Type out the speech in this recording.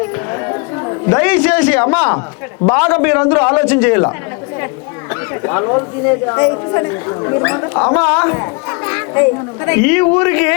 దయచేసి అమ్మా బాగా మీరందరూ ఆలోచన చేయాల. అమ్మా ఈ ఊరికి.